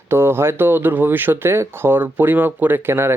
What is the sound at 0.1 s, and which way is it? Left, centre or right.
Speech, right.